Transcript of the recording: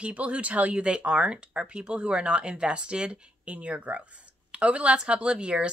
People who tell you they aren't are people who are not invested in your growth. Over the last couple of years,